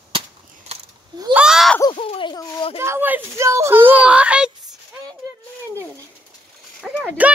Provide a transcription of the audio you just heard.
Whoa! That was so high! What? And it landed. I gotta do.